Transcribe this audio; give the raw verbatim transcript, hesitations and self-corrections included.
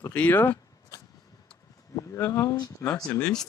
drehe. Hier, na, hier nicht.